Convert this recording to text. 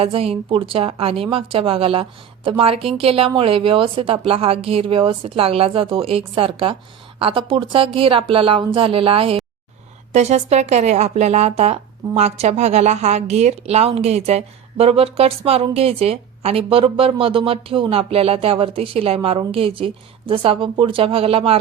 जाईन पुढच्या आणि मागच्या भागाला. तर मार्किंग केल्यामुळे व्यवस्थित आपला हा घेर व्यवस्थित लागला जातो एकसारखा. आता पुढचा घेर आपला लावून झालेला आहे. तशाच प्रकारे आपल्याला आता मागच्या भागाला हा घेर लावून घ्यायचा आहे. बरोबर कट्स मारून घ्यायचे आणि बरोबर मधोमध ठेवून आपल्याला त्यावरती शिलाई मारून घ्यायची. जसं आपण पुढच्या भागाला.